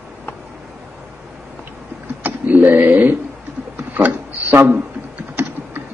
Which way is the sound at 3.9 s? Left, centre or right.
Right.